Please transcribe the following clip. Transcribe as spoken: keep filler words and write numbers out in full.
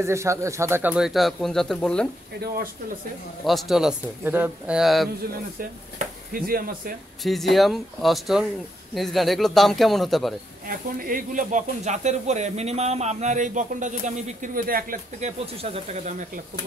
যে সাদা কালো, এটা কোন জাতের বললেন? এটা অস্টল আছে। অস্টল আছে, এটা নিউজিল্যান্ড আছে, ফ্রিজিয়ান আছে, ফ্রিজিয়ান, অস্টল, নিউজিল্যান্ড। এগুলোর দাম কেমন হতে পারে? এখন এইগুলো বকন জাতের উপরে মিনিমাম আপনার এই বকনটা যদি আমি বিক্রি করি এক লাখ থেকে পঁচিশ হাজার টাকা দাম, এক লাখ।